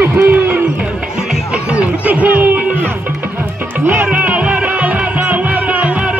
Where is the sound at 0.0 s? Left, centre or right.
Right.